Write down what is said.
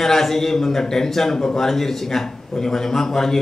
ராசிக்கு இந்த டென்ஷன் இப்போ குறைஞ்சிருச்சுங்க, கொஞ்சம் கொஞ்சமாக குறைஞ்சி.